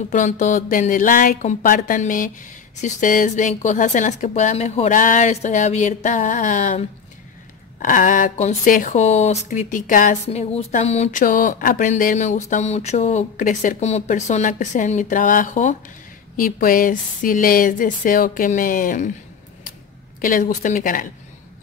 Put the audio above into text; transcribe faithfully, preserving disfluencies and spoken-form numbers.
Pronto denle like, compártanme. Si ustedes ven cosas en las que pueda mejorar, estoy abierta a, a consejos, críticas. Me gusta mucho aprender, me gusta mucho crecer como persona, que sea en mi trabajo. Y pues sí les deseo que me que les guste mi canal.